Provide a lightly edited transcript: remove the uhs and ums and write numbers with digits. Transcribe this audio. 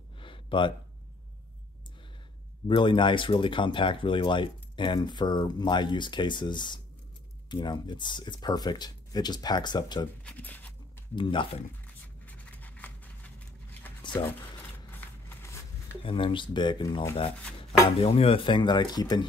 But really nice, really compact, really light. And for my use cases, you know, it's perfect. It just packs up to nothing. So, and then just big and all that. The only other thing that I keep in